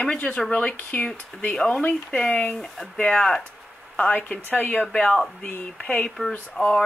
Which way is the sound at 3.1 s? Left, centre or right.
Centre.